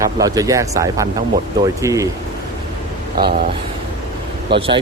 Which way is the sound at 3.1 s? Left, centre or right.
Right.